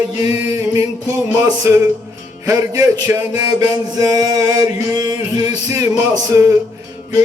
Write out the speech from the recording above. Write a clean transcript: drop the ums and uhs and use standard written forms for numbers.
Yüreğimin kuması, her geçene benzer yüzü siması.